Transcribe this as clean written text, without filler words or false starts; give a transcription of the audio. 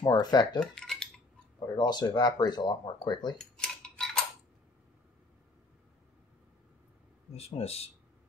More effective, but it also evaporates a lot more quickly. This one is